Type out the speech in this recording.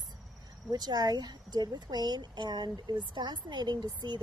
Which I did with Wayne, and it was fascinating to see.